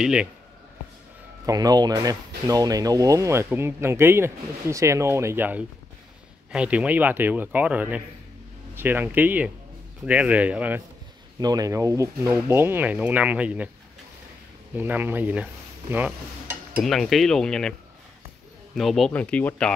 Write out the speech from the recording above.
Liền. Còn nô nè anh em, nô này nô 4 mà cũng đăng ký nè. Cái xe nô này giờ 2 triệu mấy 3 triệu là có rồi anh em. Xe đăng ký rẻ rề các bạn ơi. Nô này nô 4 này, nô 5 hay gì nè, nô 5 hay gì nè, nó cũng đăng ký luôn nha anh em. Nô 4 đăng ký quá trời.